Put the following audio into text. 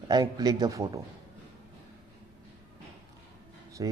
And click the photo. So